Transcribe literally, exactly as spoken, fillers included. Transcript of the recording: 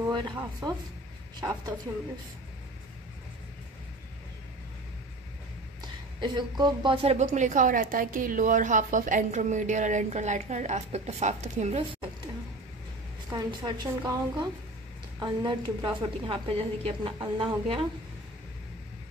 Lower half of shaft of humerus. इसको बहुत सारे बुक में लिखा हो रहता है कि lower half of anteromedial और anterolateral aspect of shaft of humerus सकते हैं। इसका इंसर्शन कहाँ होगा? अल्नर ट्यूबरोसिटी, यहाँ पे जैसे कि अपना अल्ना हो गया।